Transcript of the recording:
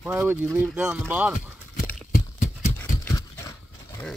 Why would you leave it down the bottom? There.